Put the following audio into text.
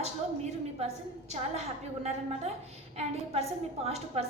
పాస్ట్లో మీరు మీ పర్సన్ చాలా హ్యాపీగా ఉన్నారనమాట. అండ్ ఈ పర్సన్ మీ పాస్ట్ పర్సన్.